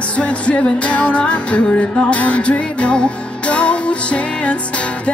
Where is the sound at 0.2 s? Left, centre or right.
Left.